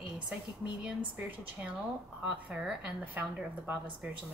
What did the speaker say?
A psychic medium, spiritual channel, author, and the founder of the Bhava Spiritual.